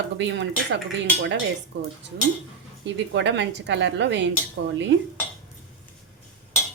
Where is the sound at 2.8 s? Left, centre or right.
Right.